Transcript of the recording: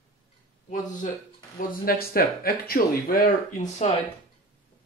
What's the next step? Actually, we're inside.